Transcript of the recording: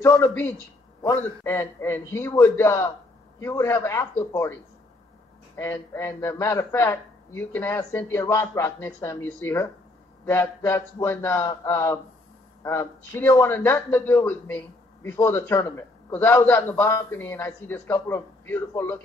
Daytona Beach, one of the and he would have after parties. And matter of fact, you can ask Cynthia Rothrock next time you see her. That's when she didn't want nothing to do with me before the tournament, because I was out in the balcony and I see this couple of beautiful looking.